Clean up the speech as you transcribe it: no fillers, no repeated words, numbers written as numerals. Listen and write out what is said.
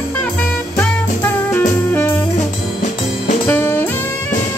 (no speech)